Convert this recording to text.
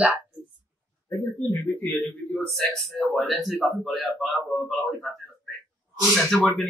Actors. लेकिन इसमें nudity और सेक्स है, वायलेंस है, काफी बड़ा बड़ा बड़ा दिखाते हैं उसमें, कोई सेंसर बोर्ड भी।